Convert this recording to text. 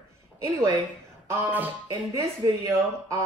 Anyway, in this video,